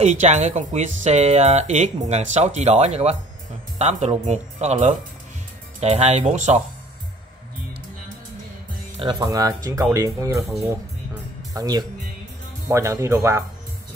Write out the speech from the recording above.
Y chang cái con QSC IX 1600 chỉ đỏ nha các bác. 8 từ lục nguồn rất là lớn, chạy 24 sò. Đây là phần chuyển cầu điện cũng như là phần nguồn, tăng nhiệt, bo nhận thi đồ vào.